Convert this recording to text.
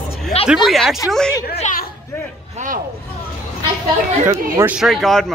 Did we actually? How? I felt like Because we're straight God mode.